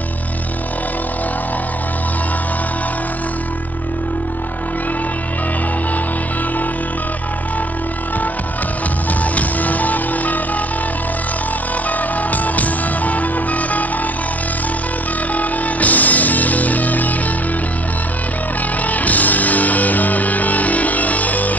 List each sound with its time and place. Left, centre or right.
9.2 s music: left
12.2 s music: left
15.3 s music: left
18.9 s music: left